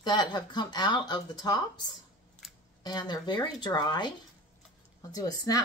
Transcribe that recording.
that have come out of the tops, and they're very dry. I'll do a snap.